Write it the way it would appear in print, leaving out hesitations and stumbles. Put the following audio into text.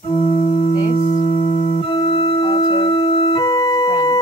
Bass, alto, soprano.